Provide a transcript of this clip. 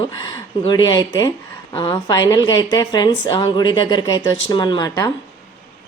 గుడి అయితే. ఫైనల్గా అయితే ఫ్రెండ్స్ గుడి దగ్గరికి అయితే వచ్చినామన్నమాట.